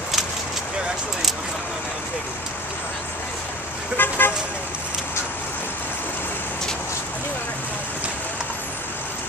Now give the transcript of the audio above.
Here, actually, I'm taking it. I knew I recognized it.